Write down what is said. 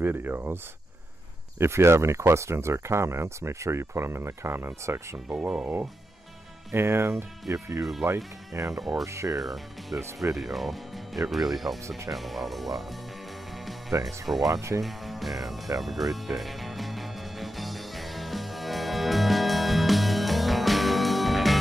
Videos. If you have any questions or comments, make sure you put them in the comment section below. And if you like and or share this video, it really helps the channel out a lot. Thanks for watching and have a great day.